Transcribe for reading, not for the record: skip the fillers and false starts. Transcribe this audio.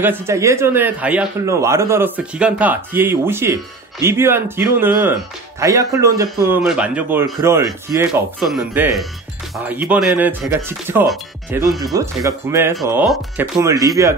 제가 진짜 예전에 다이아클론 와르더러스 기간타 DA50 리뷰한 뒤로는 다이아클론 제품을 만져볼 그럴 기회가 없었는데, 이번에는 제가 직접 제 돈 주고 제가 구매해서 제품을 리뷰하게.